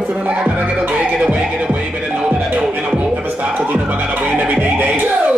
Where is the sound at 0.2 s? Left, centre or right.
Right.